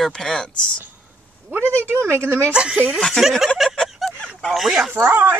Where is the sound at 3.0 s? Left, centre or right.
Centre.